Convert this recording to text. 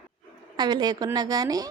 అవి లేకున్నా కానీ.